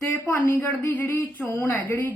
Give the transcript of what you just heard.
تے بھوانی گڑھ دی جیہڑی چون ہے، جیہڑی